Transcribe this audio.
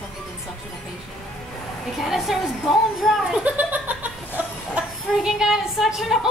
Fucking suction a patient. The canister was bone dry. Freaking guy to suction.